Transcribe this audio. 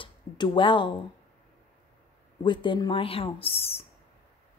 Dwell within my house.